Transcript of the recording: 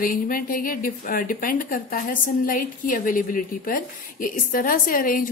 Arrangement है ये depend करता है सनलाइट की अवेलेबिलिटी पर। ये इस तरह से अरेंज।